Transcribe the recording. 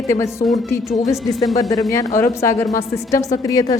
તેમજ 16થી 24 ડિસેમ્બર દરમિયાન અરબ સાગરમાં સિસ્ટમ સક્રિય થશે.